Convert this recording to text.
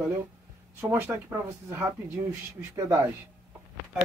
Valeu? Deixa eu mostrar aqui pra vocês rapidinho os pedais.